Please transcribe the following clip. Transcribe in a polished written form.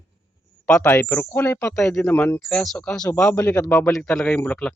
Patay, pero kulay patay din naman. Kaso babalik at babalik talaga yung bulaklak.